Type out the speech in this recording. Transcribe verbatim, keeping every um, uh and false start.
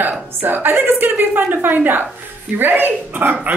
So I think it's gonna be fun to find out. You ready? I'm,